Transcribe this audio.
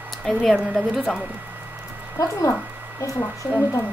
ეგრე არ უნდა დაგედო, წამოდი. რატომ? ეხლა შენ უნდა.